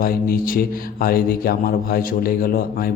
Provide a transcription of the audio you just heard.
ভাই নিচে, আর এদিকে আমার ভাই চলে গেল। আমি।